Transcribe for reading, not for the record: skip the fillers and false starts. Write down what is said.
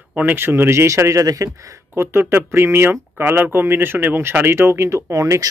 অনেক সুন্দর। এই যে এই শাড়িটা দেখেন কতটা premium colour combination, এবং শাড়িটাও কিন্তু অনেক।